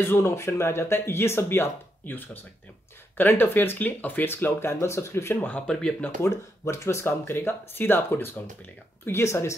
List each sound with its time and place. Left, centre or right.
0.0 s speech: left
5.7 s speech: centre
6.2 s speech: left
9.0 s speech: left